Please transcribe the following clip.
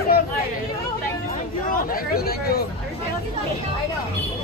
Thank you. Thank you.